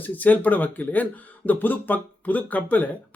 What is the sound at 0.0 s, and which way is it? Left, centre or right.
Speech, left.